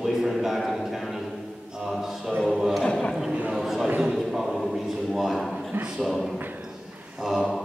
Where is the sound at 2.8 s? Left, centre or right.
Centre.